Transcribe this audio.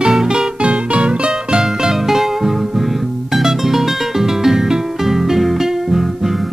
(no speech)